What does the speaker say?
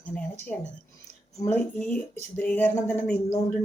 അങ്ങനെയാണ് ചെയ്യേണ്ടത്. നമ്മൾ ഈ ശിഥിലീകരണം തന്നെ നിന്നുകൊണ്ട്.